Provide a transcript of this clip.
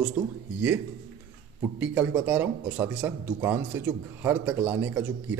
दोस्तों ये पुट्टी का भी बता रहा हूँ और साथ ही साथ दुकान से जो घर तक लाने का जो किराया।